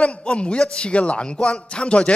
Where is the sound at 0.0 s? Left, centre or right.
Left.